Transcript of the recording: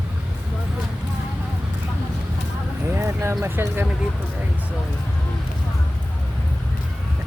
Ayan, namasyal kami dito, guys. So,